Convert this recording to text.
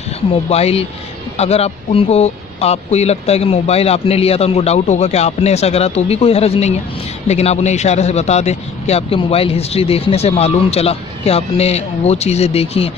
Mobile अगर आप उनको, आपको ये लगता है कि मोबाइल आपने लिया था, उनको डाउट होगा कि आपने ऐसा करा, तो भी कोई हर्ज नहीं है, लेकिन आप उन्हें इशारे से बता दें कि आपके मोबाइल हिस्ट्री देखने से मालूम चला कि आपने वो चीज़ें देखी हैं।